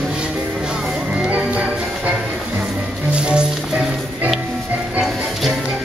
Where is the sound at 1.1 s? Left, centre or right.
Right.